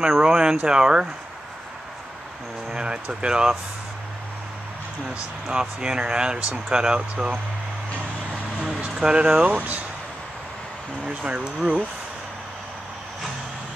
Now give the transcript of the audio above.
My Rohan Tower, and I took it off the internet. There's some cutouts, so I just cut it out. And here's my roof.